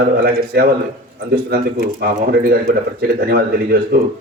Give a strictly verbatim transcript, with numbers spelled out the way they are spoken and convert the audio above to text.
అలాగే సేవలు అందిస్తున్నందుకు మా మోహన్ రెడ్డి గారికి కూడా ప్రత్యేక ధన్యవాదాలు తెలియజేస్తూ.